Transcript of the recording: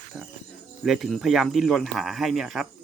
เลยถึงพยายามดิ้นรนหาให้เนี่ยครับ